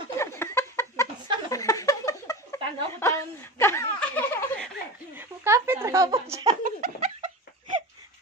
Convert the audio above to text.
Tanaw ko taon. Mukapit ra po siya.